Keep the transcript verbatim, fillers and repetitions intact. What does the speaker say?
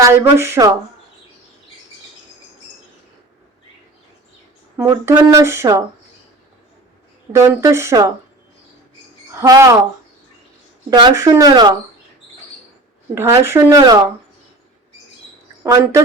তালবস্য, মূর্ধন্যস্য, দন্তস্য, হ, ডয় শূন্য র, ঢয় শূন্য র, অন্ত।